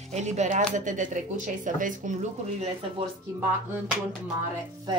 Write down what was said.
Eliberează-te de trecut și ai să vezi cum lucrurile se vor schimba într-un mare fel.